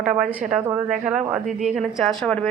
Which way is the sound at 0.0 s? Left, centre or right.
Centre.